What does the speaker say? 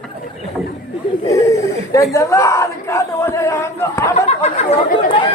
எங்கெல்லாம் அது காட்டு அங்க.